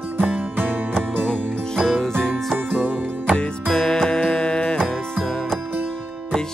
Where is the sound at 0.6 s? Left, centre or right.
Right.